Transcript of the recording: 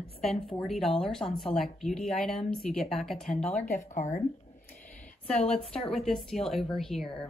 Spend $40 on select beauty items, you get back a $10 gift card. So let's start with this deal over here.